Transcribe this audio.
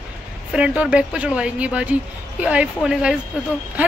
Front और back पे चढ़वाएंगे बाजी, ये आईफोन है गाइस पे तो।